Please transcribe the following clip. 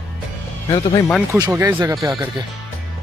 मेरा तो भाई मन खुश हो गया इस जगह पे आकर के।